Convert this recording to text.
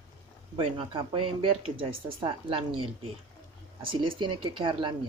Bueno, acá pueden ver que ya esta está la miel, vean. Así les tiene que quedar la miel.